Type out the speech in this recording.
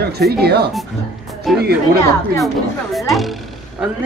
그냥 제이개야. 제이개 오래 맡고 있는 거야. 언니.